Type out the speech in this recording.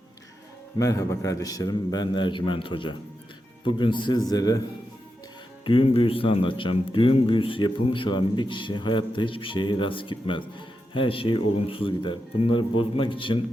Merhaba kardeşlerim, ben Ercüment Hoca. Bugün sizlere düğün büyüsünü anlatacağım. Düğün büyüsü yapılmış olan bir kişi hayatta hiçbir şeye rast gitmez. Her şey olumsuz gider. Bunları bozmak için